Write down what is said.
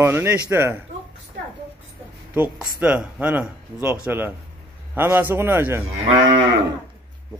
Soni nechta? 9ta, 9ta. 9ta. Mana buzoqchalar. Hammasi g'unajan.